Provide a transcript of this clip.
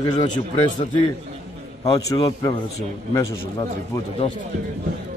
Kažem da ću prestati, ali ću da otpevam, recimo, mesečno, dva, tri puta, dosta.